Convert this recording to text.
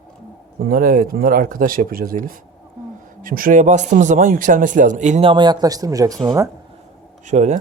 Bunları evet, bunları arkadaş yapacağız Elif. Şimdi şuraya bastığımız zaman yükselmesi lazım. Elini ama yaklaştırmayacaksın ona. Şöyle.